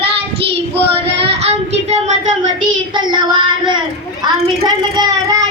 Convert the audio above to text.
ची पोर, आमची चमचमती तलवार, आम्ही धनगरा.